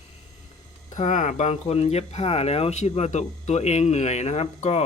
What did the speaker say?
ถ้าบางคนเย็บผ้าแล้วคิดว่าตัวเองเหนื่อยนะครับ ก็